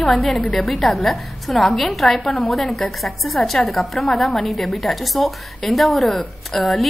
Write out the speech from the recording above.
வந்து எனக்கு டெபிட் ஆகலை. ஸோ நான் அகெயின் ட்ரை பண்ணும்போது எனக்கு சக்ஸஸ் ஆச்சு. அதுக்கப்புறமா தான் மணி டெபிட் ஆச்சு. ஸோ எந்த ஒரு